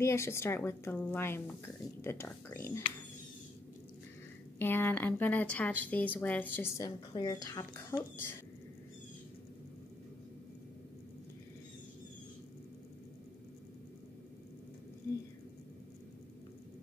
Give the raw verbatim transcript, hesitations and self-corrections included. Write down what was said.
Maybe I should start with the lime green, the dark green. And I'm gonna attach these with just some clear top coat.